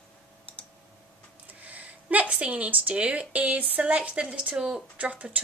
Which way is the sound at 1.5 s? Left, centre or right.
Right.